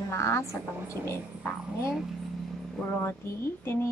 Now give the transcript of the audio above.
မှ 13 ထိပဲဖြစ်ပါတယ်။ ကိုယ်တော်သည် တနင်